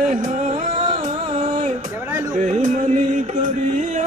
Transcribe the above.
হায়, বেইমানি করিয়া।